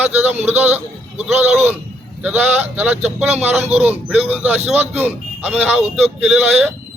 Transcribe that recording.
त्याचा मुर्दा पुतळा जाळून त्याला चप्पल मारण करून भिडेगुरूंचा आशीर्वाद घेऊन आम्ही हा उद्योग केलेला आहे.